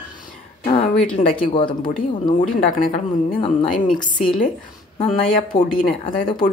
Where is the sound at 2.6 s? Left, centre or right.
Left.